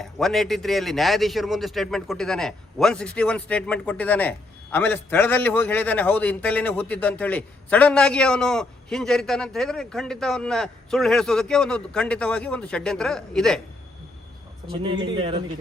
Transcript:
183ಯಲ್ಲಿ ನ್ಯಾಯಾಧೀಶರ ಮುಂದೆ ಸ್ಟೇಟ್ಮೆಂಟ್ ಕೊಟ್ಟಿದ್ದಾನೆ, 161 ಸ್ಟೇಟ್ಮೆಂಟ್ ಕೊಟ್ಟಿದ್ದಾನೆ. ಆಮೇಲೆ ಸ್ಥಳದಲ್ಲಿ ಹೋಗಿ ಹೇಳಿದ್ದಾನೆ, ಹೌದು ಇಂತಲ್ಲೇನೆ ಹೂತಿದ್ದು ಅಂತ ಹೇಳಿ. ಸಡನ್ ಆಗಿ ಅವನು ಹಿಂಜರಿತಾನೆ ಅಂತ ಹೇಳಿದ್ರೆ ಖಂಡಿತ ಅವನ್ನ ಸುಳ್ಳು ಹೇಳಿಸೋದಕ್ಕೆ ಒಂದು ಖಂಡಿತವಾಗಿ ಒಂದು ಷಡ್ಯಂತ್ರ ಇದೆ. ಚಿನ್ನಿನಿಂದ ಯಾರಾದ್ರೂ.